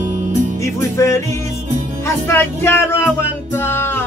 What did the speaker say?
Y fui feliz hasta ya no aguantar.